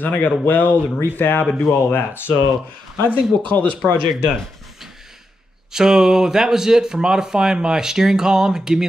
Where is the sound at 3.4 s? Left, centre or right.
Left.